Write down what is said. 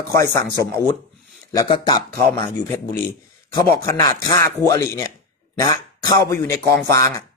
ค่อยๆสั่งสมอาวุธ แล้วก็กลับเข้ามาอยู่เพชรบุรีเขาบอกขนาดฆ่าคู่อริเนี่ยนะเข้าไปอยู่ในกองฟางอ่ะ